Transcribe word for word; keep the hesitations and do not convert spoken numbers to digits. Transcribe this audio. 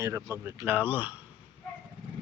Hirap magreklamo.